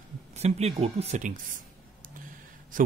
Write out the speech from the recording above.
Simply go to settings. So